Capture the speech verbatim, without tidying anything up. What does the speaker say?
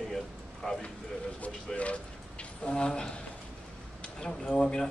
At Javi as much as they are? Uh, I don't know. I mean, I,